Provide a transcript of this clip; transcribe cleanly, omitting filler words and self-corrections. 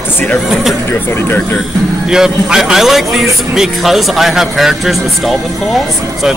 To see everyone turn into a funny character. Yep. I like these because I have characters with Stalvan Falls, so